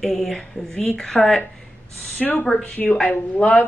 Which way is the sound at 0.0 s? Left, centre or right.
Centre.